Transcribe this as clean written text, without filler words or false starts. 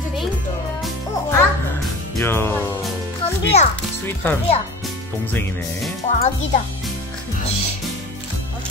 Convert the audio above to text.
Thank you. 아, 이야, 밤비야. Sweet한 밤비야. 동생이네. 어, 아기다.